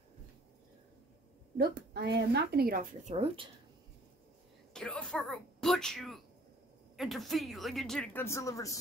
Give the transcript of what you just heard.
Nope, I am not gonna get off your throat. Get off or I'll punch you and defeat you like I did in Godzilla vs.